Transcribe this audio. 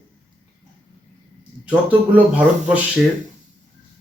যতগুলো ভারতবর্ষের।